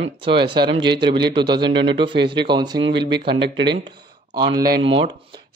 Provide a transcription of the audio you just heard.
So SRM JEEEE 2022 phase 3 counseling will be conducted in online mode.